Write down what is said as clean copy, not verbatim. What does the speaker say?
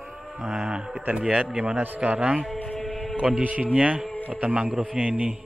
Nah, kita lihat gimana sekarang kondisinya hutan mangrove-nya ini.